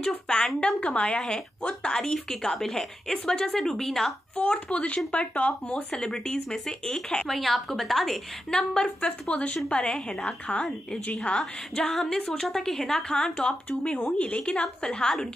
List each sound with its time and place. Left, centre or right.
0.6 s a woman's voice: left; by 4.1 s centre
4.4 s a woman's voice: left
5.9 s a woman's voice: centre
7.2 s a woman's voice: centre
8.5 s a woman's voice: centre
12.0 s a woman's voice: centre
13.7 s a woman's voice: left